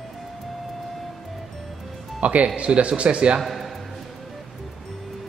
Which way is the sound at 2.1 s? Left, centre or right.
Right.